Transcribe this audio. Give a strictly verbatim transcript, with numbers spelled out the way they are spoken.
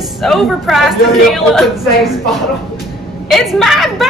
Overpriced tequila. Open face bottle. It's my